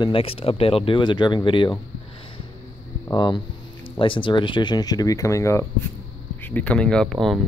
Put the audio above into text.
The next update I'll do is a driving video. License and registration should be coming up.